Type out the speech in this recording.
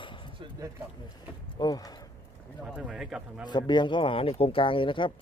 เดินกลับเลย โอ้ มาทางไหนให้กลับทางนั้นเลย เสบียงเข้าหานี่โกงกลางเลยนะครับ